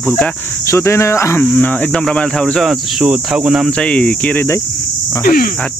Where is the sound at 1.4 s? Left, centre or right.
Centre.